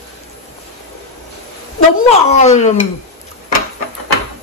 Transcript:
Đúng rồi.